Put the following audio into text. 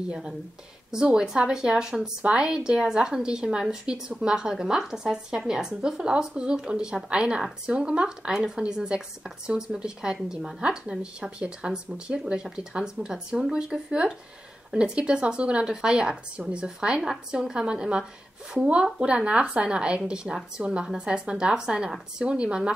So, jetzt habe ich ja schon zwei der Sachen, die ich in meinem Spielzug mache, gemacht. Das heißt, ich habe mir erst einen Würfel ausgesucht und ich habe eine Aktion gemacht, eine von diesen 6 Aktionsmöglichkeiten, die man hat. Nämlich ich habe hier transmutiert oder ich habe die Transmutation durchgeführt. Und jetzt gibt es noch sogenannte freie Aktionen. Diese freien Aktionen kann man immer vor oder nach seiner eigentlichen Aktion machen. Das heißt, man darf seine Aktion, die man macht,